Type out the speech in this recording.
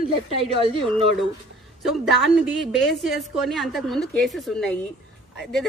Left ideology ఉన్నోడు. So దాన్ని base చేసుకొని అంతకుముందు కేసెస్ ఉన్నాయి.